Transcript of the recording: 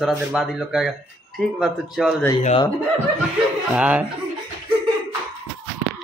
थोड़ा देर बाद ये लोग कहेगा ठीक बा तो चल जाइए। हाँ।